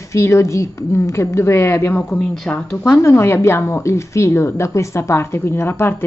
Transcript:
Filo dove abbiamo cominciato. Quando noi abbiamo il filo da questa parte, quindi dalla parte